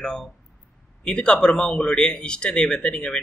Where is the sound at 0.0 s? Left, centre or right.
Centre.